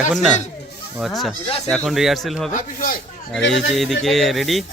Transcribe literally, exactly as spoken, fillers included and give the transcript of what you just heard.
এখন না? ও আচ্ছা, এখন রিহার্সেল হবে। আর এই যে এইদিকে রেডি।